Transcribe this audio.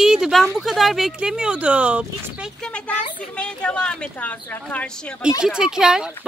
İyiydi, ben bu kadar beklemiyordum. Hiç beklemeden sürmeye devam et Azra. Karşıya bakarak. İki teker.